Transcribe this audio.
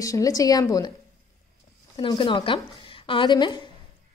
ചെയ്യാൻ പോകുന്നത്. അപ്പം നമുക്ക് നോക്കാം. ആദ്യമേ